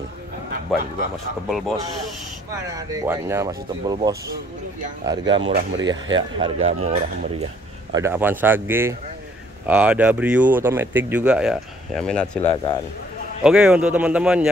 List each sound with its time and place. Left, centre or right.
0.7 s speech: centre
2.9 s speech: centre
5.4 s speech: right
5.9 s speech: centre
7.9 s speech: centre